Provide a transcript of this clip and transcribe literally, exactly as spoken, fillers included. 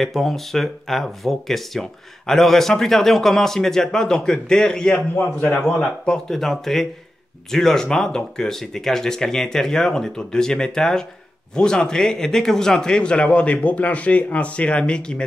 Réponses à vos questions. Alors, sans plus tarder, on commence immédiatement. Donc, derrière moi, vous allez avoir la porte d'entrée du logement. Donc, c'est des cages d'escalier intérieur. On est au deuxième étage. Vous entrez et dès que vous entrez, vous allez avoir des beaux planchers en céramique immédiatement.